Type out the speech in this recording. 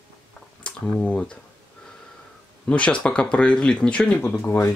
Вот. Ну, сейчас пока про Эрлит ничего не буду говорить.